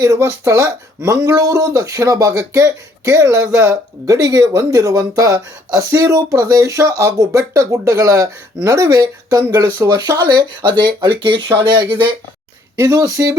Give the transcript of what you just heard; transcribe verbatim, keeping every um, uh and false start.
ಇರುವ ಸ್ಥಳ ಮಂಗಳೂರು ದಕ್ಷಿಣ ಭಾಗಕ್ಕೆ ಕೇರಳದ ಗಡಿಗೆ ಹೊಂದಿರುವಂಥ ಹಸಿರು ಪ್ರದೇಶ ಹಾಗೂ ಬೆಟ್ಟ ಗುಡ್ಡಗಳ ನಡುವೆ ಕಂಗೊಳಿಸುವ ಶಾಲೆ ಅದೇ ಅಳಿಕೆ ಶಾಲೆಯಾಗಿದೆ. ಇದು ಸಿ.